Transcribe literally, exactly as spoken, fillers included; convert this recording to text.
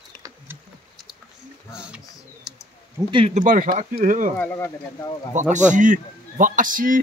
Hung ki YouTuber sa ki he. Va asi, va asi.